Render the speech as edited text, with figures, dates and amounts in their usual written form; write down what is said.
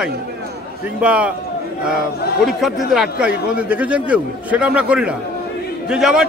কিংবা পরীক্ষার্থীদের আটকাই, কোনোদিন দেখেছেন কেউ? সেটা আমরা করি না। যে যাবার।